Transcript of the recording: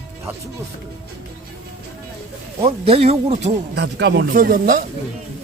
다 찍었어요. 어, 내 요구르트 나도 까먹는 거. 없어졌나?